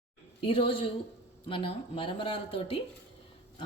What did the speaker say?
ఈరోజు మనం మరమరాలతోటి.